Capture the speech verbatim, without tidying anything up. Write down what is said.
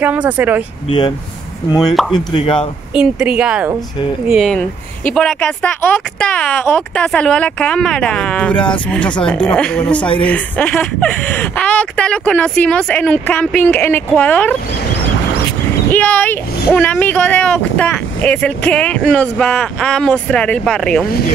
¿Qué vamos a hacer hoy? Bien, muy intrigado. Intrigado. Sí. Bien. Y por acá está Octa. Octa, saluda a la cámara. Aventuras, muchas aventuras por Buenos Aires. A Octa lo conocimos en un camping en Ecuador. Y hoy un amigo de Octa es el que nos va a mostrar el barrio.